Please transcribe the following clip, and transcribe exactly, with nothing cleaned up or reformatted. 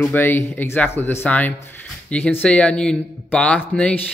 It'll be exactly the same. You can see our new bath niche.